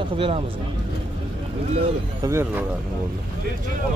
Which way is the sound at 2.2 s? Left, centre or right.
Centre.